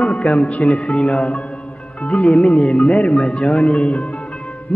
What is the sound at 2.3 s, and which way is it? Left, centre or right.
Mantra, centre.